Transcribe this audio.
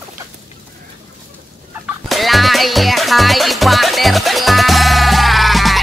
Fly high butterfly.